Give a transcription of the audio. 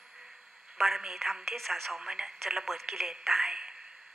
บารมีธรรมที่สะสมไว้เนี่ยจะระเบิดกิเลสตาย